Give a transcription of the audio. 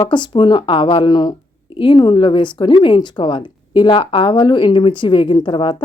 ఒక స్పూను ఆవాలను ఈ నూనెలో వేసుకొని వేయించుకోవాలి. ఇలా ఆవాలు ఎండుమిర్చి వేగిన తర్వాత